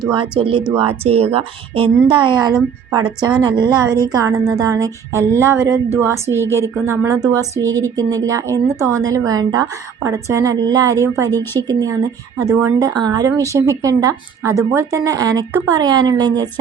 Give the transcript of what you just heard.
ദുആ ചൊല്ലി ദുആ ചെയ്യുക. എന്തായാലും പടച്ചവൻ എല്ലാവരെയും കാണുന്നതാണ്. എല്ലാവരും ദുആ സ്വീകരിക്കും. നമ്മളെ ദുആ സ്വീകരിക്കുന്നില്ല എന്ന് തോന്നൽ വേണ്ട. പടച്ചവൻ എല്ലാവരെയും പരീക്ഷിക്കുന്നതാണ്. അതുകൊണ്ട് ആരും വിഷമിക്കണ്ട. അതുപോലെ തന്നെ എനിക്ക് പറയാനുള്ളതെന്ന് വെച്ചാൽ.